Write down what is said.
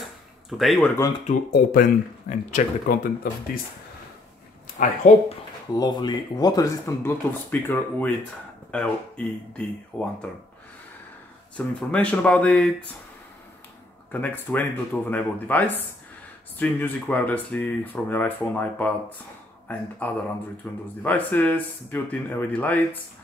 Today we're going to open and check the content of this, I hope, lovely water-resistant Bluetooth speaker with LED lantern. Some information about it. Connects to any Bluetooth enabled device. Stream music wirelessly from your iPhone, iPad and other Android Windows devices. Built-in LED lights.